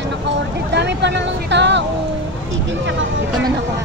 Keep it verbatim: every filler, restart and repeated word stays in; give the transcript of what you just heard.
Naka-order. Dami pa namang tao. Chicken tsaka Dito man ako.